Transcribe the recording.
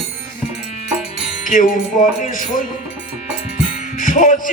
কেউ বলে সই।